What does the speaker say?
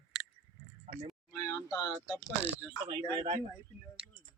అంత తప్పు. అయిపోయేదాకా. అయిపోయింది.